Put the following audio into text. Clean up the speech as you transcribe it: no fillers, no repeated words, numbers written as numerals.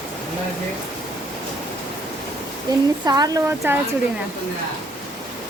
ఎన్నిసార్లు వచ్చాయో చూడినా.